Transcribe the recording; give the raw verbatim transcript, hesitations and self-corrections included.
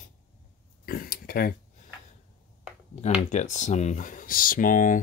Okay, I'm gonna get some small